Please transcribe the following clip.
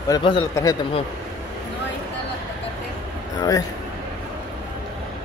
O le paso la tarjeta mejor. No, ahí está la tarjeta. A ver.